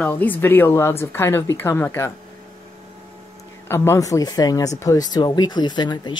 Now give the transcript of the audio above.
These Videologues have kind of become like a monthly thing as opposed to a weekly thing like they